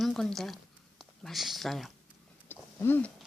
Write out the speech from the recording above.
건데 맛있어요.